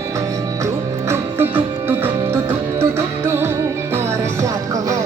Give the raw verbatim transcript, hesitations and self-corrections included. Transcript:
Туп-туп-ту-туп-ту-туп-ту-туп-ту-туп. Поросятко.